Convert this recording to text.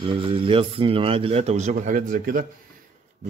اللي هي الصيني اللي معايا دي القتا والجاكو والحاجات زي كده.